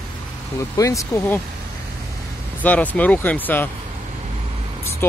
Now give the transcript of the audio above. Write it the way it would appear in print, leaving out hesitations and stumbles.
Липинського. Зараз ми рухаємося в сторону.